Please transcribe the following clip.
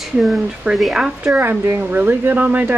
Tuned for the after. I'm doing really good on my